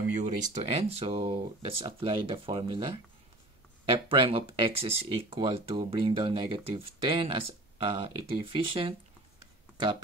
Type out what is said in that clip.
U raised to n. So let's apply the formula. F prime of x is equal to, bring down negative 10 as a coefficient, copy.